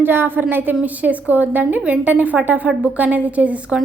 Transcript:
ఆఫర్ని అయితే మిస్ చేసుకోవద్దండి. వెంటనే ఫటాఫట్ బుక్ అనేది చేసేసుకోండి.